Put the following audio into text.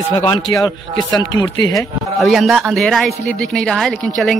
इस भगवान की और किस संत की मूर्ति है। अभी अंधेरा है इसलिए दिख नहीं रहा है, लेकिन चलेंगे।